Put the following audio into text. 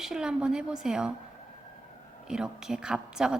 표시를 한번 해보세요. 이렇게 갑자가.